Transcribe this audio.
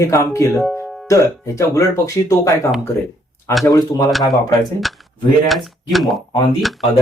हे काम केलं तर ह्याच्या उलट पक्षी तो काय काम करेल. अशा वेळेस तुम्हाला काय वापरायचंय? व्हेअर ॲज किंवा on the other.